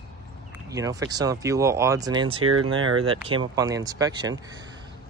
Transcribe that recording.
You know, fixing a few little odds and ends here and there that came up on the inspection.